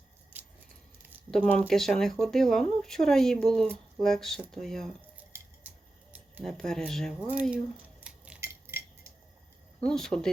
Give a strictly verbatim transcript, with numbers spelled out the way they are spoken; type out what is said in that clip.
До мамки ще не ходила. Ну, вчора їй було легше, то я не переживаю. Ну, сходити.